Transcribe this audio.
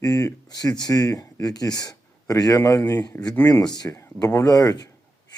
І всі ці якісь регіональні відмінності додають.